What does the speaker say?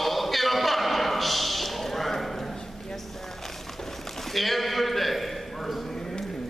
In abundance. Yes, sir. Every day.